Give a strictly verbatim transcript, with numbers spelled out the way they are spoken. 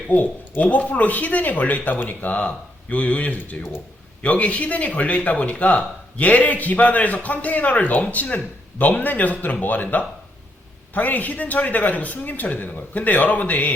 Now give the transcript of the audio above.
있고 overflow hidden이 걸려 있다 보니까 요, 요 녀석 있죠, 요거. 여기 hidden이 걸려 있다 보니까 얘를 기반으로 해서 컨테이너를 넘치는 넘는 녀석들은 뭐가 된다? 당연히 hidden 처리돼가지고 숨김 처리되는 거예요. 근데 여러분들이.